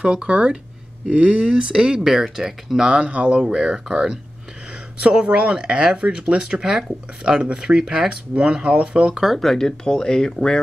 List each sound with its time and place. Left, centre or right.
0.0 s speech: right
1.5 s speech: centre
2.2 s speech: centre
2.9 s speech: right
3.4 s speech: centre
9.4 s speech: centre